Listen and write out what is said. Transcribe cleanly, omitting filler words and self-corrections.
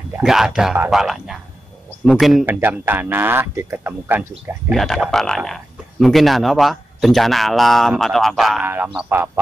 Nggak ada kepalanya. Mungkin Pendam tanah diketemukan sudah nggak ada kepalanya. Mungkin anu apa? Bencana alam atau apa? Bencana alam apa-apa.